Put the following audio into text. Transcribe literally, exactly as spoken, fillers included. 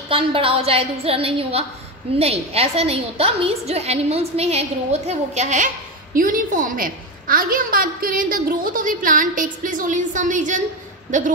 कान बड़ा हो जाए दूसरा नहीं होगा, नहीं, ऐसा नहीं होता। मीन्स जो एनिमल्स में है ग्रोथ है वो क्या है, यूनिफॉर्म है। आगे हम बात करें, the growth of the plant takes place only in some region. The